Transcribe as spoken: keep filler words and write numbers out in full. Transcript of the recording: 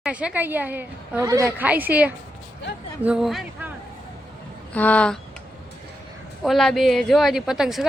શેકાઈ ગયા છે, હવે બધા ખાય છે. જો, હા, ઓલા બે જો હજી પતંગ.